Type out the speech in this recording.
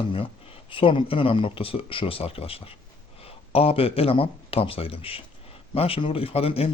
Sorunun en önemli noktası şurası arkadaşlar. AB eleman tam sayı demiş. Ben şimdi burada ifadenin en